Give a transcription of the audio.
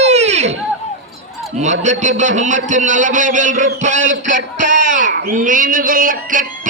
మొదటి బహుమతి 40,000 రూపాయలు కట్ట, మీనుగొల్ల కట్ట.